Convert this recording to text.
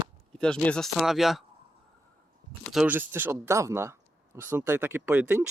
I też mnie zastanawia, bo to już jest też od dawna. Są tutaj takie pojedyncze.